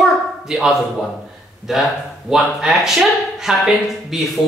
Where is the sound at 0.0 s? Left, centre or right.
Centre.